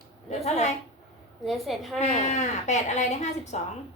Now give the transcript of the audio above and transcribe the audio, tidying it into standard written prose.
เหลือเท่าไหร่ เหลือเศษห้า ห้าแปดอะไรได้52